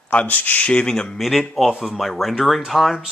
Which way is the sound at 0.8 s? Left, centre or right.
Centre.